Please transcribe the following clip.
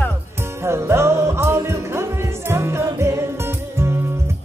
Hello, all newcomers, come, come in.